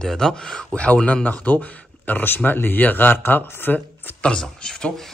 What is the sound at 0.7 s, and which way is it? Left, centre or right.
Speech, left.